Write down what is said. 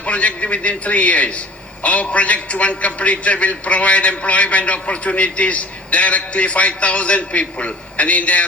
Project within 3 years. Our project, when completed, will provide employment opportunities directly 5,000 people and indirectly.